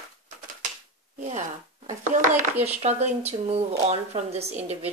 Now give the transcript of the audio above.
Yeah, I feel like you're struggling to move on from this individual.